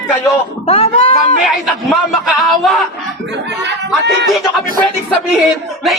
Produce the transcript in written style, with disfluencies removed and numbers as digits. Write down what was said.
Kayo. Tama! Kami ay nagmamakaawa! At hindi nyo kami pwedeng sabihin na